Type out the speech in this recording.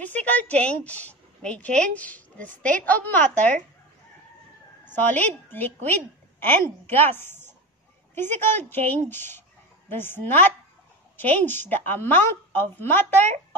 Physical change may change the state of matter, solid, liquid, and gas. Physical change does not change the amount of matter.